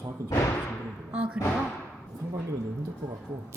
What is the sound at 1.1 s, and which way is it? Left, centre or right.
Speech, centre.